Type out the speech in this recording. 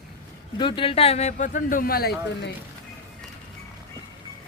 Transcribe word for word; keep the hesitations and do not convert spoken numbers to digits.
డ్యూటీలు టైం అయిపోతుంది, డుమ్మలు అవుతున్నాయి.